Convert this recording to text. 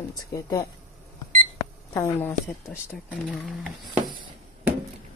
つけてタイマーセットしておきます。